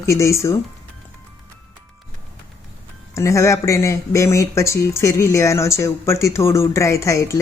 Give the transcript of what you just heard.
મૂકી દઈશું. અને હવે આપણે એને 2 મિનિટ પછી ફેરવી લેવાનો છે, ઉપરથી થોડું ડ્રાય થાય એટલે.